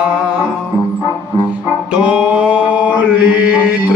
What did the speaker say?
Το.